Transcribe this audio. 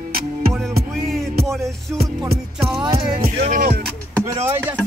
Por el weed, por el shoot, por mis chavales. Pero ella.